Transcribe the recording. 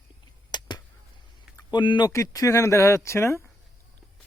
অন্য কিচ্ছু এখানে দেখা যাচ্ছে না।